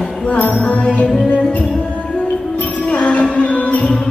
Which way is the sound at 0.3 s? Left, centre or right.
Left.